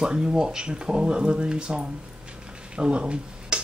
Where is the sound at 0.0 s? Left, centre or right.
Centre.